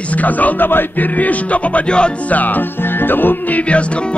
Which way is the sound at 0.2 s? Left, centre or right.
Left.